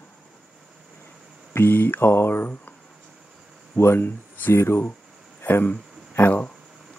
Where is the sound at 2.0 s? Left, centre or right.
Left.